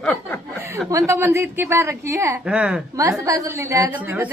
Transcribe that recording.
उन तो मंजीत की पैर रखी है। हाँ। मैं स्पेशल नहीं लिया करती।